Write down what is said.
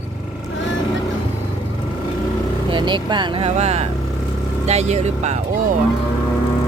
เผื่อเน็กบ้างนะคะว่า ได้เยอะหรือเปล่า โอ้